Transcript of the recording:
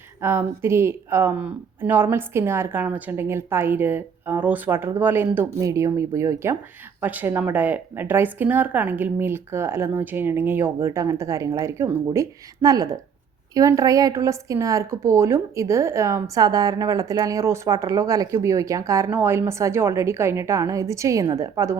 ഇത്തിരി നോർമൽ സ്കിന്നുകാർക്കാണെന്ന് വെച്ചിട്ടുണ്ടെങ്കിൽ തൈര്, റോസ് വാട്ടർ, ഇതുപോലെ എന്തും മീഡിയവും ഉപയോഗിക്കാം. പക്ഷേ നമ്മുടെ ഡ്രൈ സ്കിന്നുകാർക്കാണെങ്കിൽ മിൽക്ക് അല്ലെന്ന് വെച്ച് കഴിഞ്ഞിട്ടുണ്ടെങ്കിൽ യോഗേർട്ട്, അങ്ങനത്തെ കാര്യങ്ങളായിരിക്കും ഒന്നും കൂടി നല്ലത്. ഈവൻ ഡ്രൈ ആയിട്ടുള്ള സ്കിന്നുകാർക്ക് പോലും ഇത് സാധാരണ വെള്ളത്തിലോ അല്ലെങ്കിൽ റോസ് വാട്ടറിലോ കലക്കി ഉപയോഗിക്കാം. കാരണം oil massage already കഴിഞ്ഞിട്ടാണ് ഇത് ചെയ്യുന്നത്. അപ്പോൾ അതുകൊണ്ട്.